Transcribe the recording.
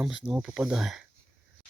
Знову попадає.